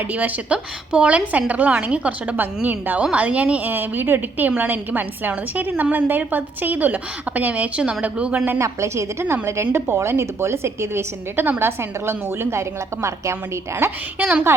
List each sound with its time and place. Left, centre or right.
0.0 s a woman's voice: right
8.5 s a woman's voice: right